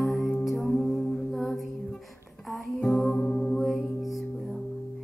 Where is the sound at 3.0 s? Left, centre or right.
Left.